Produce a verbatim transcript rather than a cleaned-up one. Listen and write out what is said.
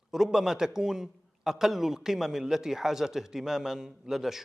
ربما تكون أقل القمم التي حازت اهتماما لدى.